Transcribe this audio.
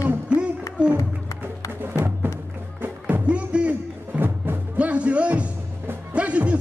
Grupo Clube Guardiães da Divisa.